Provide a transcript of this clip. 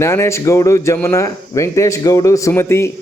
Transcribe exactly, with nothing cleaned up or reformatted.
Gyanesh Goud, Jamuna, Venkatesh Goud, Sumathi.